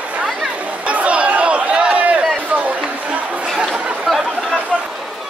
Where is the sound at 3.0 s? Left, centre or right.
Right.